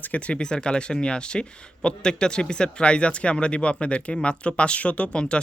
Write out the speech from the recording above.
আজকে থ্রি পিসের কালেকশন নিয়ে আসছি। প্রত্যেকটা থ্রি পিসের প্রাইস আজকে আমরা দিব আপনাদেরকে মাত্র 550।